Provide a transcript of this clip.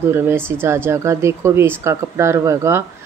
Message आ जाएगा। देखो भी इसका कपड़ा रहेगा।